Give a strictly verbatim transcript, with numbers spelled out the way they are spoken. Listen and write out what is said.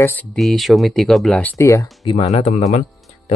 Di Xiaomi tiga belas T ya, gimana teman-teman?